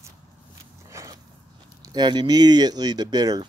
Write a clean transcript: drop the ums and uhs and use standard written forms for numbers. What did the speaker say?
And immediately the bitter.